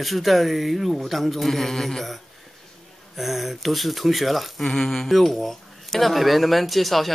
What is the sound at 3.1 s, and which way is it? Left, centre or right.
Speech, centre.